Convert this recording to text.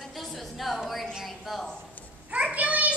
But this was no ordinary bull. Hercules